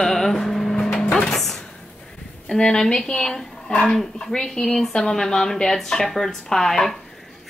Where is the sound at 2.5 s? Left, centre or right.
Centre.